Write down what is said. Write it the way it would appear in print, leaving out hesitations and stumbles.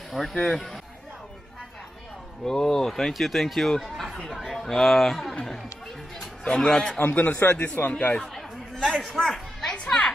Okay. Oh, thank you, thank you. So I'm gonna try this one, guys. 来一串。来串。